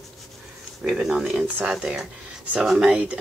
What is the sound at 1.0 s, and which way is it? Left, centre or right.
Speech, centre.